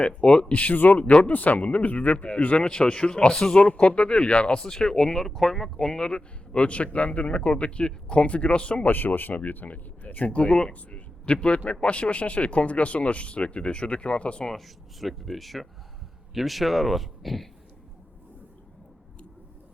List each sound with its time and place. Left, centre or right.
0.0 s speech: left
2.1 s speech: left
2.6 s speech: left
4.6 s speech: centre
6.1 s speech: left
8.8 s speech: left
10.7 s a sound: left
11.3 s speech: left
14.5 s speech: centre